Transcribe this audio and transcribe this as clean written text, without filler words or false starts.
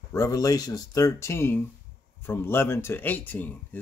Revelations 13 from 11 to 18.